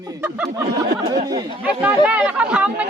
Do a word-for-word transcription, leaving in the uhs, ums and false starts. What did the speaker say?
ไอ้ตอนแรกเขาทำมัน